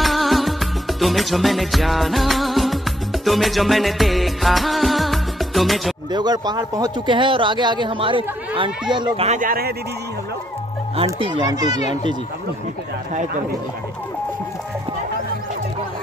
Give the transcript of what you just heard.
तुम्हें जो मैंने जाना, तुम्हें जो मैंने देखा, तुम्हें जो। देवगढ़ पहाड़ पहुंच चुके हैं और आगे आगे हमारे आंटियां लोग। कहाँ जा रहे हैं दीदी जी हम लोग? Aunty ji, aunty ji, aunty ji, हाय कर दीजिए।